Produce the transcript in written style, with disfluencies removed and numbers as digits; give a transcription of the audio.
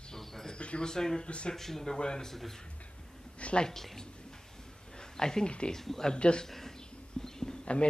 Yes, but you were saying that perception and awareness are different. Slightly. I think it is. I mean,